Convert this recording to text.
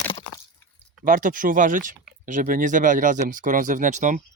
Warto przyuważyć, żeby nie zebrać razem z korą zewnętrzną.